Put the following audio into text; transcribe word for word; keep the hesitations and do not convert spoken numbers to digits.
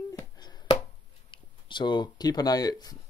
So keep an eye out.